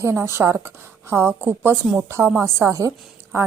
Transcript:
ना शार्क हा खूपच मोठा मासा आहे.